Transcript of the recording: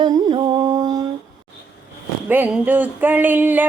ബന്ധുക്കളില്ല.